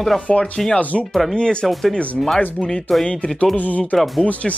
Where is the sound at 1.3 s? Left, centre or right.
Centre.